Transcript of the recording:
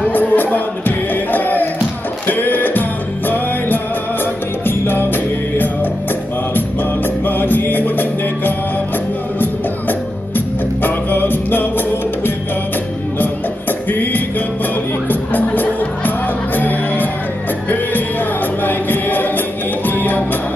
Maunakea, e aʻu mai lā i Kīlauea, mālamalama i wahine kapu. A ka luna o ka luna, i ka pali kapu o Pākea, e ala mai ke aliʻi ia.